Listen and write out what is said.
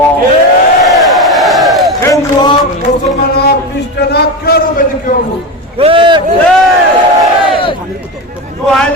হিন্দু হোক, মুসলমান হোক, খ্রিস্টান হোক, কেউ কেউ।